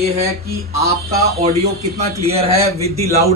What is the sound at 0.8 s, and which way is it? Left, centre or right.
Speech, right.